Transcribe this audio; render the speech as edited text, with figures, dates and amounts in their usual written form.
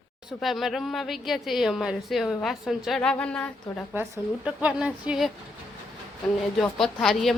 સુભાઈમાં રમવા આવી ગયા છે. એ અમારે છે હવે વાસણ ચડાવવાના, થોડાક વાસણ ઉટકવાના છે. અને જો પથારી.